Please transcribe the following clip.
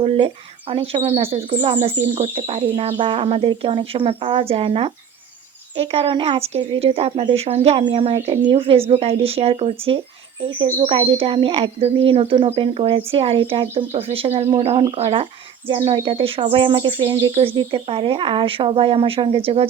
করলে অনেক সময় মেসেজগুলো আমরা সিন করতে পারি না বা আমাদেরকে অনেক সময় পাওয়া যায় না। এই কারণে আজকের ভিডিওতে আপনাদের সঙ্গে আমি আমার একটা new Facebook ID share করছি। এই ফেসবুক আইডিটা আমি একদমই নতুন ওপেন করেছি আর এটা একদম professional mode on করা, যেন এটাতে সবাই আমাকে ফ্রেন্ড রিকোয়েস্ট দিতে পারে আর সবাই আমার সঙ্গে যোগাযোগ।